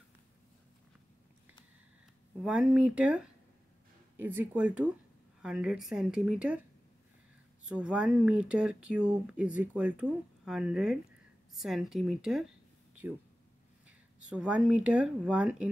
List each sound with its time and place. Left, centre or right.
2.4 s speech: centre
7.6 s speech: centre